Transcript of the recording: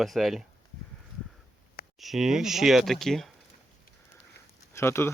Веселі. Чи ще такі? Що тут?